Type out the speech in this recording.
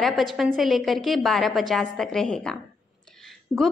12:55 से लेकर के 12:50 तक रहेगा।